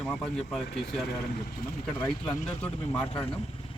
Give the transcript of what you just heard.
క్షమాపణ చెప్పాలి కేసీఆర్ గారు అని చెప్తున్నాం. ఇక్కడ రైతులందరితో మేము మాట్లాడినాం.